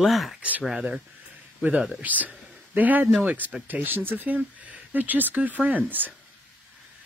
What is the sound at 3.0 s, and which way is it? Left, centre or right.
Speech, centre.